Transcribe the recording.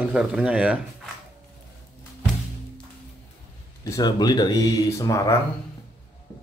Inverternya ya. Bisa beli dari Semarang.